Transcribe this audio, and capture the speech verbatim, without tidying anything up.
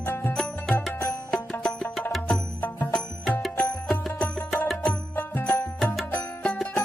(no speech)